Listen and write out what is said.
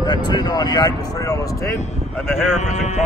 At $2.98 to $3.10, and the Herefords are.